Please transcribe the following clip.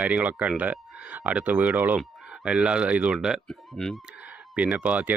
കാര്യങ്ങളൊക്കെ ഉണ്ട്. അടുത്ത വീടുകളും എല്ലാ ഇതുമുണ്ട്. പിന്നെ ഇപ്പോൾ.